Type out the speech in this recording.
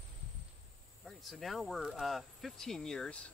All right, so now we're 15 years